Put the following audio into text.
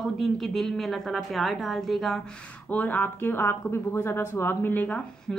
खुद ही इनके दिल में अल्लाह ताला प्यार डाल देगा और आपको भी बहुत ज़्यादा सवाब मिलेगा।